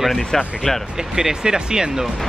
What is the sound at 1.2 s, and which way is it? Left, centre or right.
Speech, right.